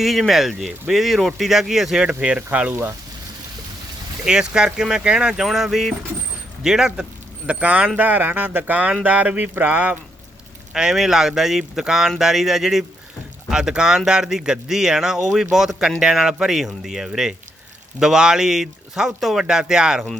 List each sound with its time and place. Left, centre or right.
0.0 s speech: centre
2.2 s speech: right
4.3 s speech: centre
7.6 s speech: right
10.8 s speech: centre